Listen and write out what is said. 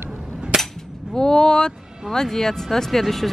Вот, молодец. Давай следующую.